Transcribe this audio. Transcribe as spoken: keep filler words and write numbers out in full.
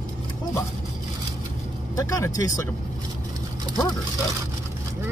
Hold on. That kind of tastes like a, a burger, Steph.